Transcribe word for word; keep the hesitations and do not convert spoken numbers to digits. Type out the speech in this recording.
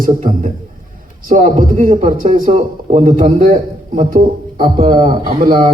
ತಂದೆ. ಸೊ ಆ ಬದುಕಿಗೆ ಪರಿಚಯಿಸೋ ಒಂದು ತಂದೆ ಮತ್ತು ಆ ಪ ಆಮೇಲೆ ಆ.